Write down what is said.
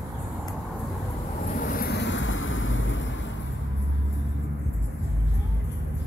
(no speech)